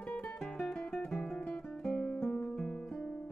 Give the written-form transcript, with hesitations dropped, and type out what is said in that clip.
(no speech)